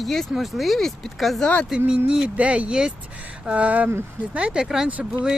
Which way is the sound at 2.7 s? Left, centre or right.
Centre.